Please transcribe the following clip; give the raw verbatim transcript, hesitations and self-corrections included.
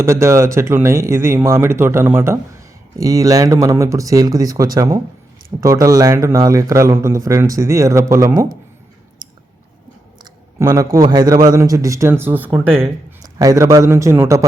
పెద్ద చెట్లు ఉన్నాయి. ఇది మామిడి తోట అనమాట. ఈ ల్యాండ్ మనం ఇప్పుడు సేల్కు తీసుకొచ్చాము. టోటల్ ల్యాండ్ నాలుగు ఎకరాలు ఉంటుంది ఫ్రెండ్స్. ఇది ఎర్ర పొలము. మనకు హైదరాబాద్ నుంచి డిస్టెన్స్ చూసుకుంటే హైదరాబాద్ నుంచి నూట.